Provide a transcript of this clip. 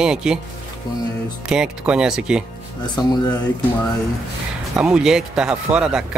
Quem aqui? Conheço. Quem é que tu conhece aqui? Essa mulher aí que mora aí. A mulher que tava fora da casa.